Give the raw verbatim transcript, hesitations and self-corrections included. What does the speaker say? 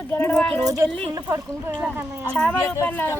ఒక రోజు వెళ్ళి పడుకుని పోయా. చామ రూపాయలు.